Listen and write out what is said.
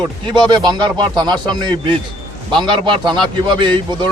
কিভাবে ভাঙ্গারপার থানার সামনে এই ব্রিজ, ভাঙ্গারপার থানা কিভাবে এই